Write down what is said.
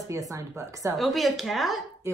Be a signed book. So it'll be a cat?